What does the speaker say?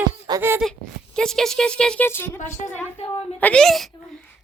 Hadi hadi. Geç geç geç geç geç. Başla Zeynep, devam et. Hadi.